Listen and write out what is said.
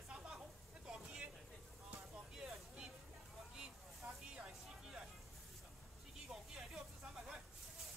300块，这大支的，啊，大支的来一支、两支、三支来四支来，四支五支来，六只300块。